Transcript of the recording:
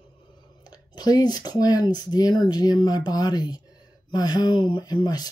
Please cleanse the energy in my body, my home, and my